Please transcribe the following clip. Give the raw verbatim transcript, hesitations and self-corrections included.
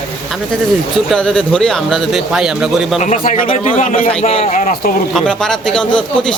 আমরা চাইতেছি চোরটা যাতে ধরে আমরা যাতে পাই, আমরা গরিব মানুষ, আমরা সাইকেল পাই, সাধারণ মানুষ, আমরা সাইকেল রাস্তা অবরোধ আমরা পাড়ার থেকে অন্তত পঁচিশ।